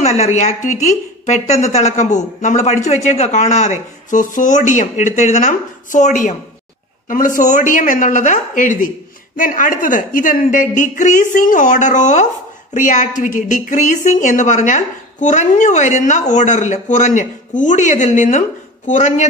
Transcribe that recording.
നല്ല റിയാക്ടിവിറ്റി, പെട്ടെന്ന് തിളക്കം പോവും. നമ്മൾ പഠിച്ചു വെച്ചേക്കുക കാണാതെ. So sodium എടുത്തെഴുതണം. സോഡിയം, നമ്മൾ സോഡിയം എന്നുള്ളത് എഴുതി. Then അടുത്തത് ഇതിന്റെ decreasing order of reactivity. Decreasing എന്ന് പറഞ്ഞാൽ കുറഞ്ഞു വരുന്ന ഓർഡറിൽ, കുറഞ്ഞ് കൂടിയതിൽ നിന്നും കുറഞ്ഞ.